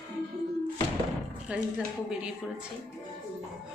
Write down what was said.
Guys দেখো, বেরিয়ে পড়েছি।